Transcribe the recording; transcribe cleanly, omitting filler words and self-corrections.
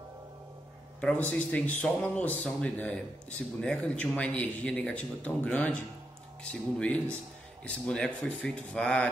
Para vocês terem só uma noção da ideia, esse boneco ele tinha uma energia negativa tão grande que, segundo eles, esse boneco foi feito